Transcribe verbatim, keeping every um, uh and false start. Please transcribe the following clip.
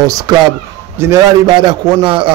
Club. Jenerali baada ya kuona.